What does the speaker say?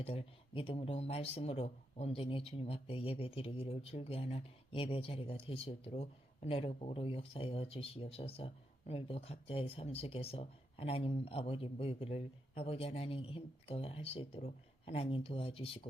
믿음으로 말씀으로 온전히 주님 앞에 예배드리기를 즐겨하는 예배 자리가 될 수 있도록 은혜로 복으로 역사하여 주시옵소서. 오늘도 각자의 삶 속에서 하나님 아버지 모이기를 아버지 하나님 힘껏 할 수 있도록 하나님 도와주시고.